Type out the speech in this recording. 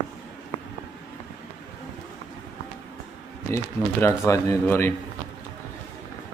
І внутряк задньої двері.